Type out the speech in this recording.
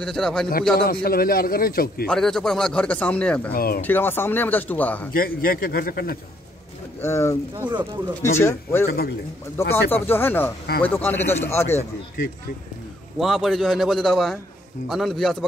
चचा भाई ने पूजा अरगरे चौक की, अरगरे चौक पर हमारा घर के सामने है, ठीक, हमारा सामने में जस्ट हुआ है। जय के घर से करना चाहिए पीछे वही दुकान सब जो है ना, वही दुकान के जस्ट आगे। ठीक ठीक। वहाँ पर जो है नेवल दावा है आनंद भैया।